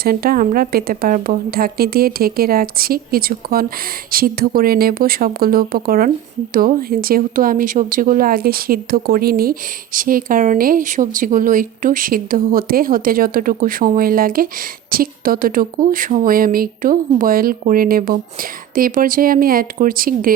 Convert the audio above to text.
আমরা পেতে পারবো। ঢাকনি দিয়ে ঢেকে রাখছি, কিছুক্ষণ সিদ্ধ করে নেব সবগুলো উপকরণ। তো যেহেতু আমি সবজিগুলো আগে সিদ্ধ করিনি, সেই কারণে সবজিগুলো একটু সিদ্ধ হতে হতে যতটুকু সময় লাগে ঠিক ততটুকু সময় আমি একটু বয়েল করে নেব। তো এই পর্যায়ে আমি অ্যাড করছি।